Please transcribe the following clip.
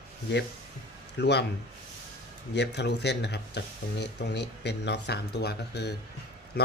เย็บ ร่วม เย็บทะลุเส้นนะครับ จากตรงนี้ตรงนี้เป็นน็อต3ตัวก็คือ